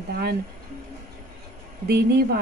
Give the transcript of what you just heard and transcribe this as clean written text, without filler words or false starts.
दान देने।